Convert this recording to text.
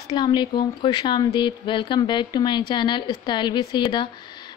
अस्सलाम वालेकुम, खुश आमदीद। Welcome back to my channel Style with Syeda.